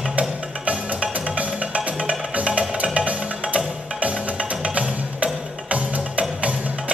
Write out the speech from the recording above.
(no speech)